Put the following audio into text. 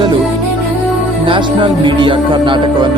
National media ಕರ್ನಾಟಕವನ್ನು.